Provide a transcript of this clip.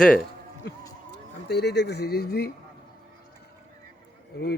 আমি তো এটাই দেখতেছি যে রুই।